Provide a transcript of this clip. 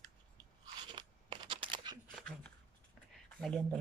Lagyan ko.